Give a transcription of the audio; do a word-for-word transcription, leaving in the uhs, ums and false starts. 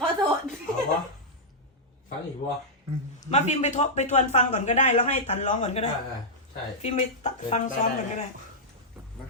ขอโทษ เอาวะ ฟังอีกวะ มาฟิล์มไปทบไปทวนฟังก่อนก็ได้ แล้วให้ตันร้องก่อนก็ได้ อ่าใช่ ฟิล์มไปฟังซ้อมก่อนก็ได้ มา